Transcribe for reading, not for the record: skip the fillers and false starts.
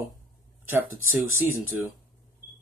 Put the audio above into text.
Chapter 2, Season 2.